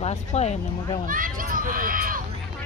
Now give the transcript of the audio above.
Last play, and then we're going.